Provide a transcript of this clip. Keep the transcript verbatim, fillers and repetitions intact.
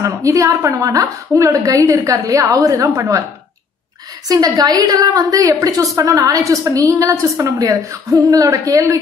பண்ணணும். இது யார் பண்ணுவான்னா உங்களோட கைடு இருக்கார் இல்லையா, அவரு தான் பண்ணுவார். ஸோ இந்த கைடெல்லாம் வந்து எப்படி சூஸ் பண்ணணும், நானே சூஸ் பண்ண, நீங்களாம் சூஸ் பண்ண முடியாது. உங்களோட கேள்வி.